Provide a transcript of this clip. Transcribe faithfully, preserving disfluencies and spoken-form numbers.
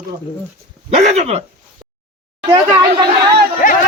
লাগে।